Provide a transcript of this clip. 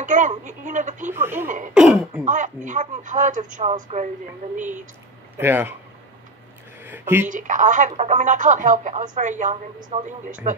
Again, you know, the people in it, I hadn't heard of Charles Grodin, the lead. Yeah. I hadn't, I mean, I can't help it. I was very young and he's not English, but